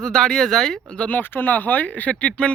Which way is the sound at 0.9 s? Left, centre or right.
Left.